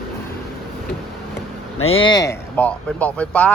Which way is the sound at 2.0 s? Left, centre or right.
Centre.